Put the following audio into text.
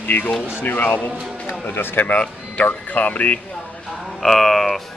Eagles' new album that just came out, Dark Comedy.